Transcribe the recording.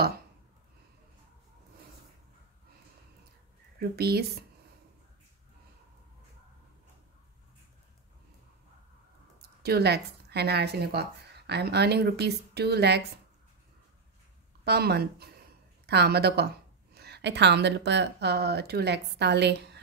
Rupees 2 lakhs ꯍꯥꯏꯅ ꯍꯥꯏꯔꯁꯤꯅꯦꯀꯣ. I am earning rupees 2 lakhs per month. ꯊꯥ ꯑꯃꯗꯀꯣ ꯑꯩ ꯊꯥ ꯑꯃꯗ ꯂꯨꯄꯥ 2 lakhs ꯇꯥꯜꯂꯦ.